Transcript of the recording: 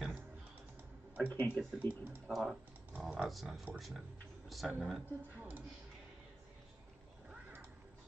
I can't get the beacon to talk. Oh, that's an unfortunate sentiment.